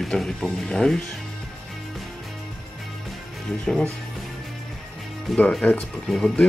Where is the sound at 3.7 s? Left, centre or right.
Centre.